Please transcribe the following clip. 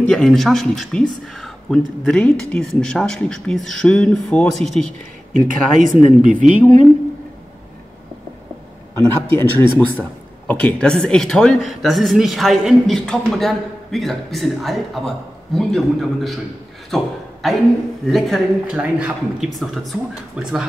Ihr einen Schaschlikspieß und dreht diesen Schaschlikspieß schön vorsichtig in kreisenden Bewegungen. Und dann habt ihr ein schönes Muster. Okay, das ist echt toll. Das ist nicht High-End, nicht topmodern. Wie gesagt, ein bisschen alt, aber wunderschön. So, einen leckeren kleinen Happen gibt es noch dazu. Und zwar